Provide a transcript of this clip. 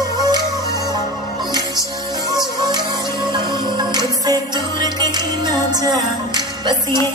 मुझसे दूर कहीं ना जा, बस ये।